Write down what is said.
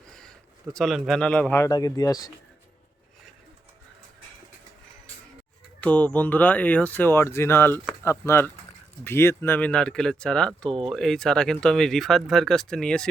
তো চলেন ভ্যানালা ভাড়াটাকে দিয়ে আসি। তো বন্ধুরা, এই হচ্ছে অরিজিনাল আপনার ভিয়েতনামি নারকেলের চারা। তো এই চারা কিন্তু আমি রিফাত ভাইয়ের কাছ থেকে নিয়েছি।